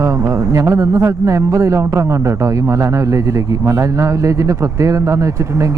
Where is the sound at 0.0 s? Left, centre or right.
Right.